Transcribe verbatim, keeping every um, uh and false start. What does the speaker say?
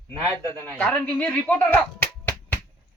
नाही दादा, नाही. कारण की मी रिपोर्टर.